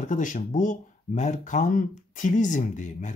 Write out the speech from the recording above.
Arkadaşım bu merkantilizmdi.